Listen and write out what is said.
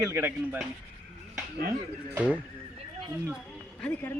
கிடக்குன்னு பாருங்க. ம். அது.